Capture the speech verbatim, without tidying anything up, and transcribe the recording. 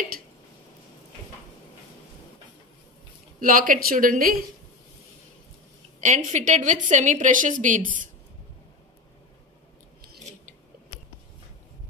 Locket చూడండి, and fitted with semi precious beads.